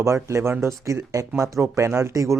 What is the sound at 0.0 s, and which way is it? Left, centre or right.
Speech, right.